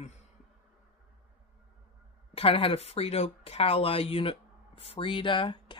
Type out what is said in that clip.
Kind of had a Frida Kahlo.